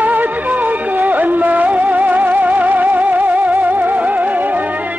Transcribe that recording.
가건만.